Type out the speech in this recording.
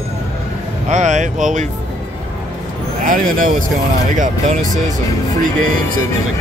All right, well, I don't even know what's going on. We got bonuses and free games, and there's a